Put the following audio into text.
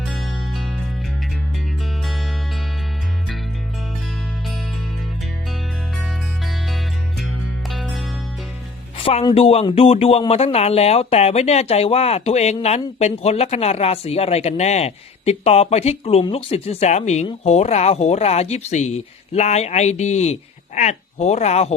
ฟังดวงดูดวงมาตั้งนานแล้ว แต่ไม่แน่ใจว่าตัวเองนั้นเป็นคนลัคนาราศีอะไรกันแน่ ติดต่อไปที่กลุ่มลูกศิษย์สินแสหมิง โหราโหรา24 Line ID @โหราโห